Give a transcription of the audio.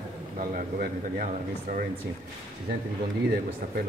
Dal governo italiano, dalla ministra Lorenzin. Si sente di condividere questo appello?